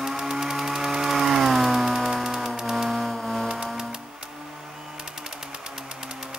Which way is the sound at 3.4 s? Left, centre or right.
Centre.